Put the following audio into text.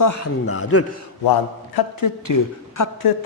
하나, 둘, one, 카트, two, 카트.